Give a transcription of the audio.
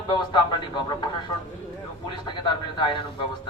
ব্যবস্থা আমরা নিব, আমরা প্রশাসন এবং পুলিশ থেকে তার বিরুদ্ধে আইনানুগ ব্যবস্থা।